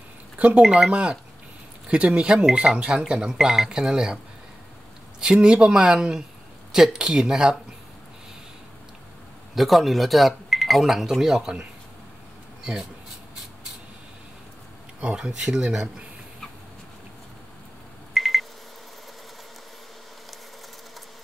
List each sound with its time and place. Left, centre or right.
0.6 s speech: centre
5.2 s speech: centre
9.6 s speech: centre
15.0 s speech: centre
18.1 s telephone dialing: centre